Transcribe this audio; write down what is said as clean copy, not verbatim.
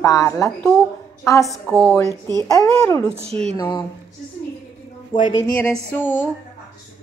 Parla, tu ascolti. È vero, Lucino? Vuoi venire su?